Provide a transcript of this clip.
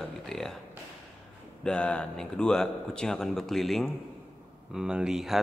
Gitu ya. Dan yang kedua, kucing akan berkeliling melihat.